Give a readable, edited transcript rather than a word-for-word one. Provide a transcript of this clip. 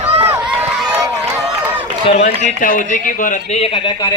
सर्वांची इच्छा होती की भरतने एखाद्या कार्य.